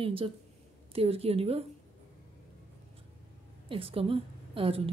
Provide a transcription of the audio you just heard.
हुन्छ। त्यही भएर के हुने भयो? X comma are हुने।